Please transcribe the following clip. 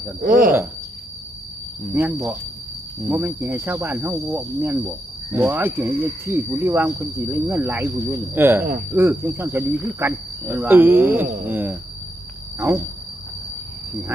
เออ แม่นบ่ บ่แม่นสิให้ชาวบ้านเฮาบ่แม่นบ่ บ่ สิให้เอฟซีผู้ที่วางคนสิได้เงินหลายผู้อยู่นี่ เออ เออ จังซั่นก็ดีคือกัน มันว่า เออ เออ เอา สิห